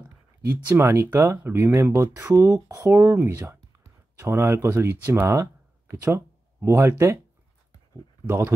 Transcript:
잊지 마니까 remember to call me죠. 전화할 것을 잊지 마. 그쵸? 뭐 할 때? 너가